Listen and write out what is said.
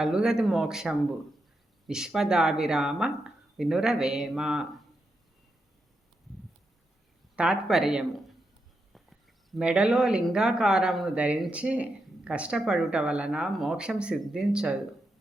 కలుగదు మోక్షంబు విశ్వదాభిరామ వినురవేమ. తాత్పర్యము: మెడలో లింగాకారమును ధరించి కష్టపడుట వలన మోక్షం సిద్ధించదు.